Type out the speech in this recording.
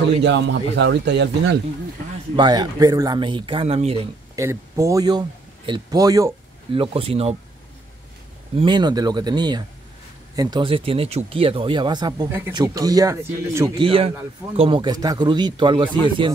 Ya vamos a pasar ahorita ya al final. Vaya, pero la mexicana, miren, el pollo lo cocinó menos de lo que tenía. Entonces tiene chuquilla todavía, va sapo. Chuquilla, chuquilla, como que está crudito, algo así.